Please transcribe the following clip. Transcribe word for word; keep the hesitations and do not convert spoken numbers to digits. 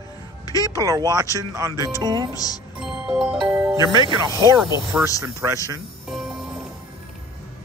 People are watching on the tubes. You're making a horrible first impression.